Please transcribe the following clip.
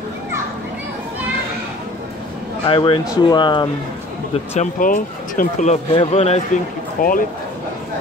I went to the temple of heaven, I think you call it.